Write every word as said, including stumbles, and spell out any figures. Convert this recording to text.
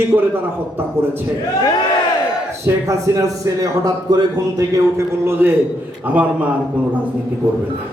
করে তারা হত্যা করেছে। শেখ হাসিনার ছেলে হঠাৎ করে ঘুম থেকে উঠে বলল যে আমার মা আর কোনো রাজনীতি করবে না।